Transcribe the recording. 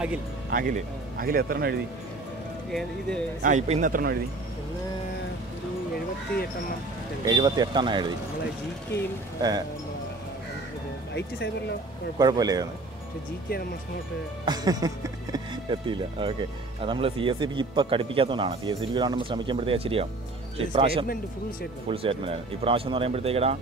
അഖിൽ. അഖിൽ. അഖിൽ എത്ര എണ്ണം എഴുതി? ഇത് ഇപ്പം ഇന്ന് എത്ര എണ്ണം എഴുതി? ഇന്ന് ഒരു 78 എണ്ണം. 78 എണ്ണം എഴുതി. നമ്മളെ GKയിൽ IT സൈബറിലോ കുഴപ്പമില്ലായിരുന്നു. GK നമ്മളങ്ങോട്ട് എത്തിയില്ല. ഓക്കെ, അത് നമ്മൾ CSCBക്ക് ഇപ്പം കടുപ്പിക്കാത്തതുകൊണ്ടാണ്. CSCBക്ക് നമ്മൾ ശ്രമിക്കുമ്പോഴത്തേക്ക് ശരിയാവും. പക്ഷേ ഇപ്രാവശ്യം full statement. Full statement ആയിരുന്നു. ഇപ്രാവശ്യം എന്ന് പറയുമ്പോഴത്തേക്കടാ.